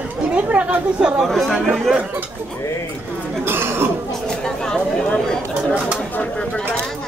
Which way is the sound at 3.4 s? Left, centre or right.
Right.